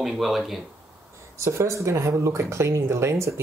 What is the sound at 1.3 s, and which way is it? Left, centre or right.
Speech, right.